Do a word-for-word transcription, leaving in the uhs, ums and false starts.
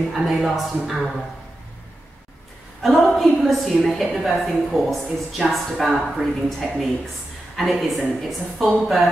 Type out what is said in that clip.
And they last an hour. A lot of people assume a hypnobirthing course is just about breathing techniques, and it isn't. It's a full birth.